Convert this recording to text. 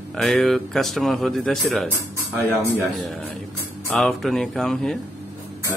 Are you customer for the Desiraj? I am, yes. Yeah. How often you come here?